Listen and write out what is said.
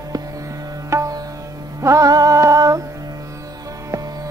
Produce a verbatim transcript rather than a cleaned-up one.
हाँ।